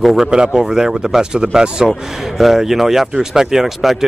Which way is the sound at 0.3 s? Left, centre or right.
Centre.